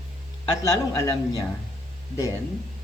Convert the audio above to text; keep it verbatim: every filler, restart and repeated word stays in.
At lalong alam niya din.